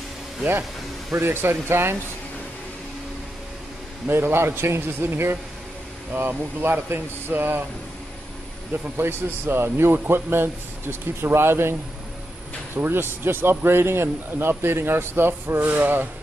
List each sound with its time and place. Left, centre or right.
1.1 s a man's voice: right
4.1 s a man's voice: right
8.9 s a man's voice: right
12.7 s a man's voice: right
15.6 s speech: right